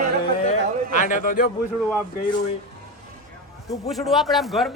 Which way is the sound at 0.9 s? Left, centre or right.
Left.